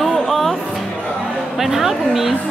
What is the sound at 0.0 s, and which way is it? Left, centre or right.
Music, centre.